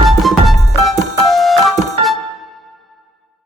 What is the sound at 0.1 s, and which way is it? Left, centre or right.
Music, centre.